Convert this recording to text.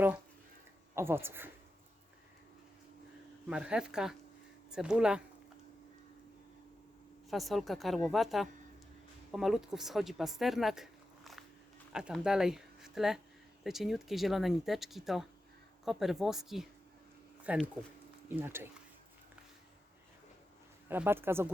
Owoców. Marchewka, cebula, fasolka karłowata, pomalutku wschodzi pasternak, a tam dalej w tle te cieniutkie zielone niteczki to koper włoski, fenkuł inaczej. Rabatka z